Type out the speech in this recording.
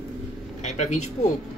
Cai pra 20 e pouco.